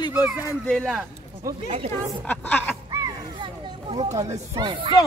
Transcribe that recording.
Liboso ya nzela. Okale son.